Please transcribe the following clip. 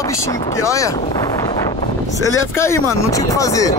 O bichinho, porque olha, ele ia ficar aí, mano, não tinha o que fazer.